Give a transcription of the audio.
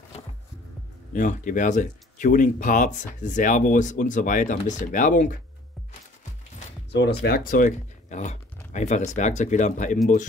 Ja, diverse Tuning-Parts, Servos und so weiter. Ein bisschen Werbung. So, das Werkzeug. Ja, einfaches Werkzeug, wieder ein paar Imbus.